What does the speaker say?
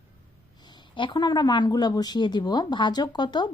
এখন আমরা মানগুলো বসিয়ে দিব। ভাজক কত?